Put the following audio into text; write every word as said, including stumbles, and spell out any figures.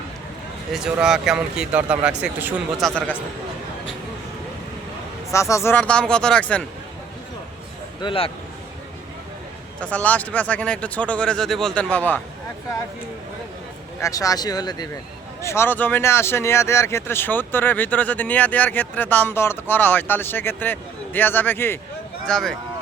এই জোড়া কেমন কি দরদাম রাখছে একটু শুনবো চাচার কাছ থেকে। চাচা, জোড়ার দাম কত রাখছেন? দুই লাখ। চাচা, লাস্ট বেচা কিনা একটু ছোট করে যদি বলতেন বাবা। একশো আশি হলে দিবেন। সরজমিনে আসে নিয়ে দেওয়ার ক্ষেত্রে সত্তরের ভিতরে যদি নিয়ে দেওয়ার ক্ষেত্রে দাম দর করা হয় তাহলে সেক্ষেত্রে দেওয়া যাবে কি? যাবে।